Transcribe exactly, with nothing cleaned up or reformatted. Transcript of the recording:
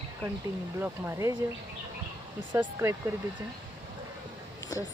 Continue બ્લોગમાં રહેજો, subscribe કરી દેજો.